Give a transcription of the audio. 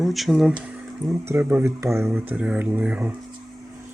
Кручено. Ну, треба відпаювати реально його.